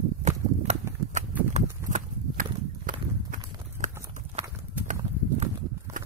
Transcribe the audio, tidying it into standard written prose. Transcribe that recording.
(no speech)